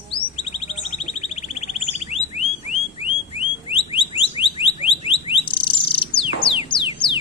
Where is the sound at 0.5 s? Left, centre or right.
Left.